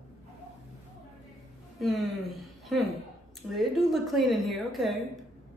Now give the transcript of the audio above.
It do look clean in here, okay.